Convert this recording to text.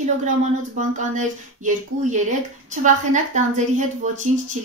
Կիլոգրամանոց բանկաներ, 2, 3, չվախենաք, տանձերի հետ ոչինչ չի։